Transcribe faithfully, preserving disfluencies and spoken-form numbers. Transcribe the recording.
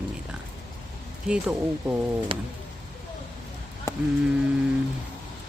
비도 오고 음.